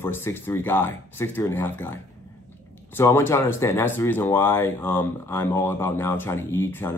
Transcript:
For a 6'3" guy, 6'3 and a half guy. So I want y'all to understand, that's the reason why I'm all about now trying to eat, trying